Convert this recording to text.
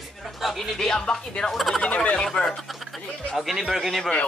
Di ambak dira una. Giniber. Giniber. Oh, Giniber, Giniber.